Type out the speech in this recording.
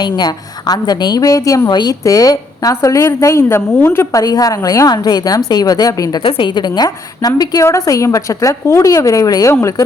வைங்க. அந்த நெய்வேத்தியம் வைத்து நான் சொல்லியிருந்த இந்த 3 பரிகாரங்களையும் அன்றைய தினம் செய்வது அப்படின்றத செய்திடுங்க. நம்பிக்கையோடு செய்யும் பட்சத்தில் கூடிய விரைவிலேயே உங்களுக்கு